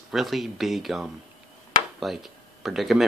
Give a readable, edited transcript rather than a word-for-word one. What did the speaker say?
Really big, like, predicament.